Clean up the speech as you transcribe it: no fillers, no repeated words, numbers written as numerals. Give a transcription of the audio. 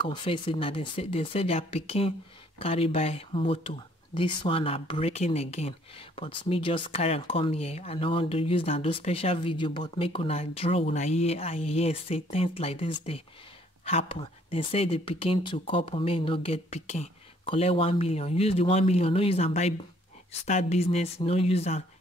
Confess say na dem say their pikin carry buy motor. This one na breaking again, but me just carry am come here. I no want to use am do special video, but make una draw una ear and hear say things like this dey happen. Dem say the pikin to couple may no get pikin, collect 1 million, use the 1 million, no use am buy start business, no use am.